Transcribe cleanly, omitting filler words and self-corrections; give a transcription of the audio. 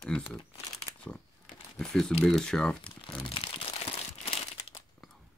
Insert. So it fits the bigger shaft and.